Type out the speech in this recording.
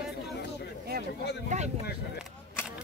Evo, daj.